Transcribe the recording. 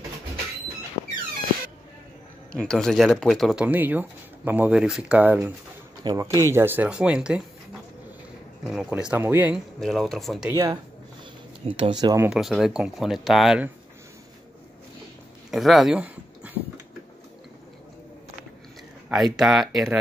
Entonces ya le he puesto los tornillos. Vamos a verificar aquí, ya es la fuente. Lo conectamos bien. Mira la otra fuente allá. Entonces vamos a proceder con conectar el radio. Ahí está el radio.